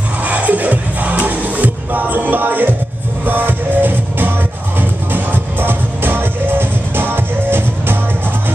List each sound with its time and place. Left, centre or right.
0.2 s music: right